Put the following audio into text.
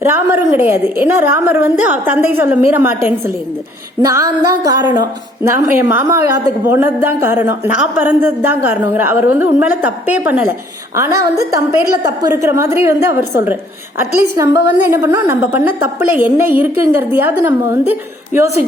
ராமரும் கிடையாது. ஏன்னா ராமர் வந்து தந்தை சொல்ல மீற மாட்டேன்னு சொல்லியிருந்து, நான் தான் காரணம், நான் என் மாமா ஆத்துக்கு போனது தான் காரணம், நான் பிறந்தது தான் காரணங்கிற. அவர் வந்து உண்மையில தப்பே பண்ணலை. ஆனா வந்து தம் பேர்ல தப்பு இருக்கிற மாதிரி வந்து அவர் சொல்றார். அட்லீஸ்ட் நம்ம வந்து என்ன பண்ணோம், நம்ம பண்ண தப்புல என்ன இருக்குங்கிறதையாவது நம்ம வந்து யோசிச்சு.